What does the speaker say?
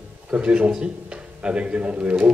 comme des gentils, avec des noms de héros.